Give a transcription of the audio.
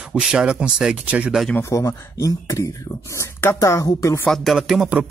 O chá ela consegue te ajudar de uma forma incrível. Catarro, pelo fato dela ter uma